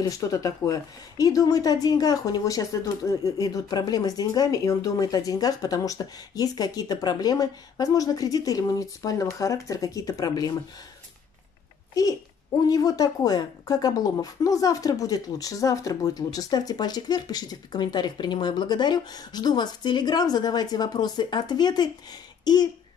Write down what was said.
Или что-то такое. И думает о деньгах. У него сейчас идут проблемы с деньгами, и он думает о деньгах, потому что есть какие-то проблемы, возможно, кредиты или муниципального характера, какие-то проблемы. И у него такое, как Обломов. Ну, завтра будет лучше, завтра будет лучше. Ставьте пальчик вверх, пишите в комментариях, принимаю, благодарю. Жду вас в Телеграм, задавайте вопросы, ответы. И...